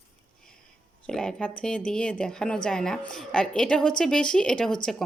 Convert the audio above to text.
আসলে এক হাতে দিয়ে দেখানো যায় না। আর এটা হচ্ছে বেশি, এটা হচ্ছে কম।